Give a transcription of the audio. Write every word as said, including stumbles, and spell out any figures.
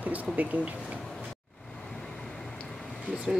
फिर इसको बेकिंग। बिस्मिल्लाह।